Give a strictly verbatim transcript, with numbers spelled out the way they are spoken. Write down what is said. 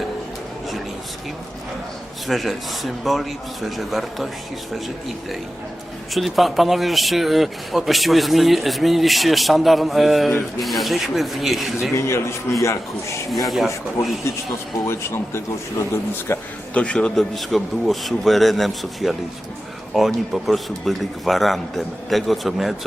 Zielińskim w sferze symboli, w sferze wartości, w sferze idei. Czyli pa, panowie żeście e, właściwie zmieni, zmieniliście sztandar. E, Żeśmy wnieśli Zmienialiśmy jakość, jakość, Jakość. polityczno-społeczną tego środowiska. To środowisko było suwerenem socjalizmu. Oni po prostu byli gwarantem tego, co miało,